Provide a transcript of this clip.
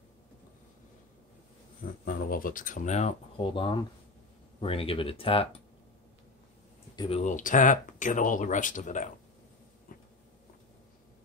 Not all of it's coming out. Hold on. We're going to give it a tap. Give it a little tap. Get all the rest of it out.